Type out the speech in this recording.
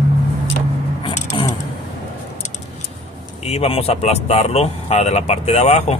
Y vamos a aplastarlo de la parte de abajo.